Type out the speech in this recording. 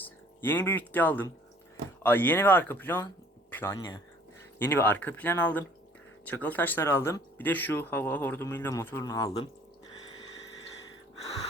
Yeni bir bitki aldım. Ay, yeni bir arka plan. Plan ne? Yeni bir arka plan aldım. Çakıl taşlar aldım. Bir de şu hava hortumuyla motorunu aldım.